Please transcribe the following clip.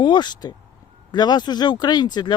Кошти. Для вас уже українці, для